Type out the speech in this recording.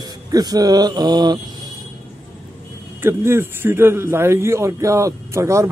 कितनी सीटें लाएगी और क्या सरकार।